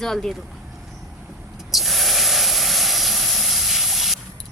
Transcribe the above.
জল দিয়ে দেবো।